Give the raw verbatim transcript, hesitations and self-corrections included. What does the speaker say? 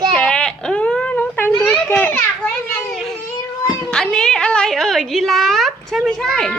แกะเออ น้องตังดูแกะ อยากเล่นอันนี้ด้วย อันนี้อะไรเอ่ยยีราฟใช่ไม่ใช่